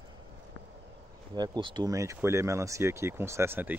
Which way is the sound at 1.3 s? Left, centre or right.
Centre.